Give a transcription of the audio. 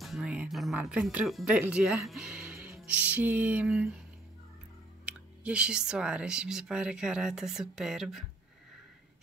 Nu e normal pentru Belgia. Și e și soare și mi se pare că arată superb.